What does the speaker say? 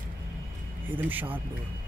एकदम sharp door.